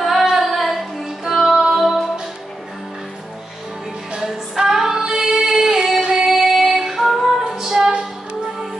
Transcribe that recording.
Let me go, because I'm leaving on a jet plane.